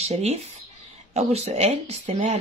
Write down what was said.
الشريف. أول سؤال: استماع.